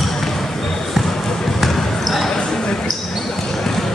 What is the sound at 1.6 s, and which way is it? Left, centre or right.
Basketball bounce, centre.